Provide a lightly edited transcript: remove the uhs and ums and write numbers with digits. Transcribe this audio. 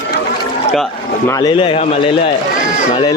ก็มาเรื่อยๆครับมาเรื่อยๆมาเรื่อยๆ